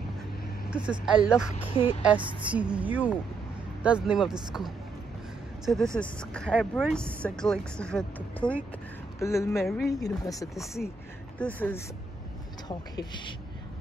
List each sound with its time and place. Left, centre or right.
0.7 s speech: centre
1.8 s speech: left
2.0 s speech: centre
5.9 s speech: centre
9.6 s speech: centre
9.9 s speech: centre
10.8 s speech: centre